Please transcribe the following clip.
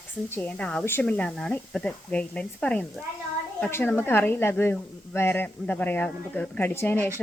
Vaccine ചെയ്യേണ്ട ആവശ്യമില്ല എന്നാണ് ഇപ്പോഴത്തെ ഗൈഡ് ലൈൻസ് പറയുന്നത്. പക്ഷേ നമുക്കറിയില്ല, അത് വേറെ എന്താ പറയുക, നമുക്ക് കടിച്ചതിന് ശേഷം.